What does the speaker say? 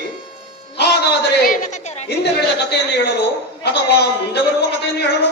ಹಾಗಾದರೆ ಹಿಂದೆ ನಡೆದ ಕಥೆಯನ್ನು ಹೇಳಲು ಅಥವಾ ಮುಂದೆ ಬರುವ ಕಥೆಯನ್ನು ಹೇಳಲು?